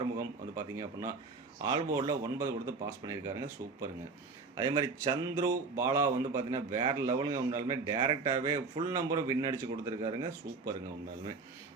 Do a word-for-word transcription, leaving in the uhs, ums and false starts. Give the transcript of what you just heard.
ஆறுமுகம் வந்து பார்த்தீங்க அப்படின்னா ஆல் போர்டில் ஒன்பது கொடுத்து பாஸ் பண்ணியிருக்காருங்க. சூப்பருங்க. அதே மாதிரி சந்துரு பாலா வந்து பார்த்தீங்கன்னா வேறு லெவலுங்க. உண்மையாலுமே டேரெக்டாகவே ஃபுல் நம்பரும் வின் அடித்து கொடுத்துருக்காருங்க. சூப்பருங்க உண்மையாலுமே.